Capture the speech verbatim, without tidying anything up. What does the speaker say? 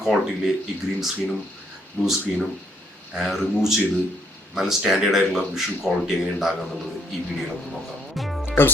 ക്വാളിറ്റിയിൽ ഈ green സ്ക്രീനും blue സ്ക്രീനും remove ചെയ്ത് നല്ല സ്റ്റാൻഡേർഡ് ആയിട്ടുള്ള വിഷ്വൽ ക്വാളിറ്റി എങ്ങനെ ഉണ്ടാകുക എന്നുള്ളത് ഈ വീഡിയോയിൽ നമുക്ക് നോക്കാം.